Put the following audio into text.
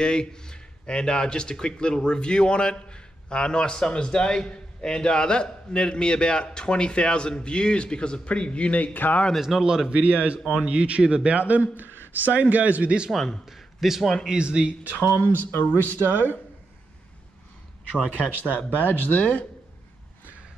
And just a quick little review on it. Nice summer's day. And that netted me about 20,000 views because of a pretty unique car, and there's not a lot of videos on YouTube about them. Same goes with this one. This one is the Tom's Aristo. Try catch that badge there.